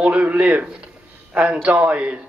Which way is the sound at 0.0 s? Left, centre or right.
Right.